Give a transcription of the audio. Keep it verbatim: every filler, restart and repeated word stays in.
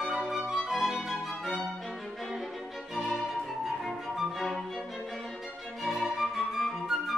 (no speech)